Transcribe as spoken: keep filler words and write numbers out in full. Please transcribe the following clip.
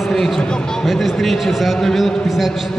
Встреча. В этой встрече за одну минуту пятьдесят четыре.